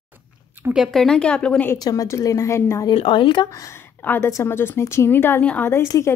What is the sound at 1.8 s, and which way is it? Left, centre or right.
Speech, left.